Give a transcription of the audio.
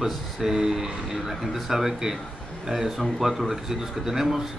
Pues la gente sabe que son cuatro requisitos que tenemos.